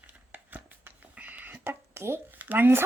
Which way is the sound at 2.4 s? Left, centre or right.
Right.